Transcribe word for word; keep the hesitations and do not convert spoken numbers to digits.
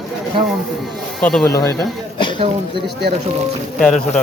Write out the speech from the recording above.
এটা উনত্রিশ। কত বললো ভাই এটা? এটা উনত্রিশ, তেরোশো বলছে। তেরোশো টাকা।